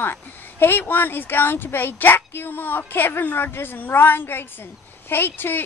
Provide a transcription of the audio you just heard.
Heat 1 is going to be Jack Gilmore, Kevin Rogers and Ryan Gregson. Heat 2